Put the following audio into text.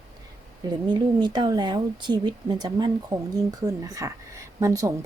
หรือมีลูกมีเต้าแล้วชีวิตมันจะมั่นคงยิ่งขึ้นนะคะ มันส่ง